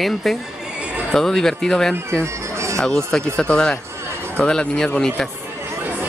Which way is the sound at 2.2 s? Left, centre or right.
Right.